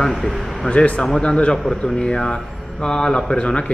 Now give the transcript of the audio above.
Entonces estamos dando esa oportunidad a la persona que